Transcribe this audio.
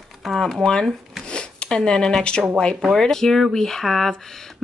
one, and then an extra whiteboard. Here we have